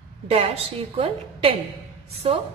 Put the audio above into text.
Dash equal 10. So